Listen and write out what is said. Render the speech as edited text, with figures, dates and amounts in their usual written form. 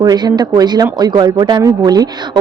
ডেকোরেশনটা করেছিলাম ওই গল্পটা আমি বলি।